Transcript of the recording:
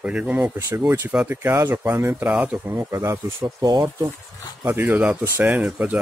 Perché comunque se voi ci fate caso, quando è entrato comunque ha dato il suo apporto, infatti io gli ho dato 6 nel